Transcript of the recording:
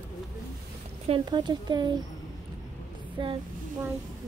St. Patrick's Day, serve one.